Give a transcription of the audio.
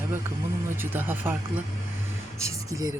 Bakın bunun ucu daha farklı çizgileri.